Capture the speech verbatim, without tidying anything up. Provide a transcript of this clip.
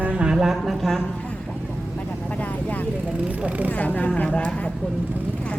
หารักษ์นะคะ ค่ะประดับประดาอย่าง ที่ในวันนี้ขอบคุณสาวนาหารักษ์ขอบคุณ ตรงนี้ค่ะ